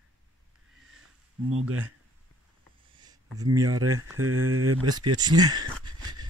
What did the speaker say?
Mogę w miarę bezpiecznie.